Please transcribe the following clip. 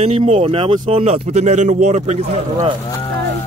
Anymore. Now it's on us. Put the net in the water, bring his head. Right.